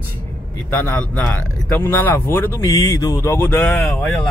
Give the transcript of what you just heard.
E tá estamos na lavoura do milho, do algodão, olha lá.